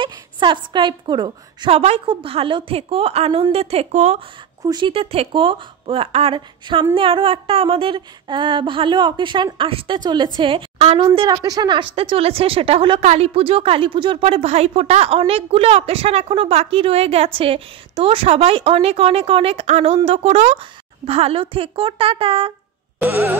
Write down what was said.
Subscribe করো। সবাই খুব ভালো থেকো, আনন্দে থেকো, খুশিতে থেকো। আর সামনে আরও একটা আমাদের ভালো অকেশান আসতে চলেছে, আনন্দের অকেশান আসতে চলেছে, সেটা হলো কালী পুজো। কালী পুজোর পরে ভাইফোঁটা, অনেকগুলো অকেশান এখনও বাকি রয়ে গেছে। তো সবাই অনেক অনেক অনেক আনন্দ করো, ভালো থেকো, টাটা।